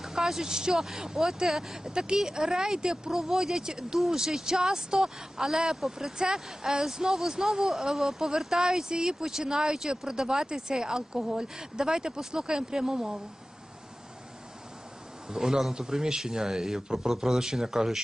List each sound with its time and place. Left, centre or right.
0.0 s speech: centre
15.3 s speech: centre